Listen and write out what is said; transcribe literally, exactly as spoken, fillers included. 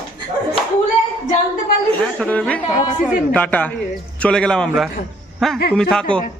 স্কুলে জানতে পারলি। হ্যাঁ ছোট বেবি, টাটা, চলে গেলাম আমরা। হ্যাঁ, তুমি থাকো।